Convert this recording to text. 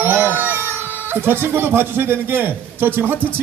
저 친구도 봐주셔야 되는 게 저 지금 하트.